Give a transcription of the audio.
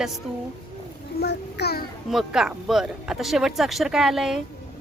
तू? मका. मका. बर, आता शेवटचं अक्षर काय आलंय?